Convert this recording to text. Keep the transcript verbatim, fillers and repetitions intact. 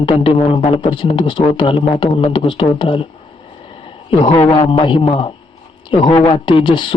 తండ్రి, మమ్మల్ని బలపరిచినందుకు స్తోత్రాలు, మాతో ఉన్నందుకు స్తోత్రాలు. యెహోవా మహిమ, యెహోవా తేజస్సు.